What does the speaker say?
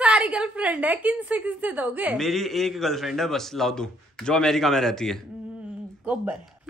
सारी गर्लफ्रेंड है, किन से किन से दोगे? मेरी एक गर्लफ्रेंड है बस, लाओ दो, जो अमेरिका में रहती है। गोबर।